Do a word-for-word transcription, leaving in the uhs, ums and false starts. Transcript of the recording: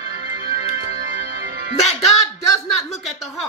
That God does not look at the heart.